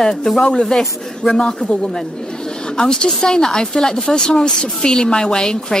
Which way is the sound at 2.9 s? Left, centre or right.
Left.